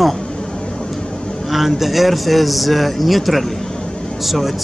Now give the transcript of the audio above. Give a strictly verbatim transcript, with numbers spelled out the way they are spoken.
And the earth is uh, neutral, so it's.